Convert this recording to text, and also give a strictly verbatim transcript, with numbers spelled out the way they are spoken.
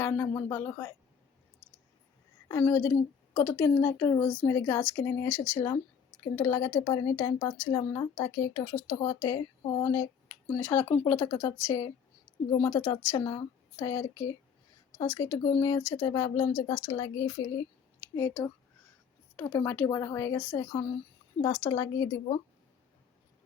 কার না মন ভালো হয়। আমি ওই দিন গত তিন দিন একটা রোজমেরি গাছ কিনে নিয়ে এসেছিলাম, কিন্তু লাগাতে পারিনি, টাইম পাচ্ছিলাম না। তাকে একটু অসুস্থ হওয়াতে ও অনেক মানে সারাক্ষণ কোলে থাকতে চাচ্ছে, ঘুমাতে চাচ্ছে না, তাই আর কি। তো আজকে একটু ঘুমিয়েছে, তাই ভাবলাম যে গাছটা লাগিয়ে ফেলি। এই তো টপে মাটি ভরা হয়ে গেছে, এখন গাছটা লাগিয়ে দিব।